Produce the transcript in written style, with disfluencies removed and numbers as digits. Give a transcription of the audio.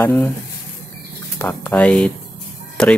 Pakai trim.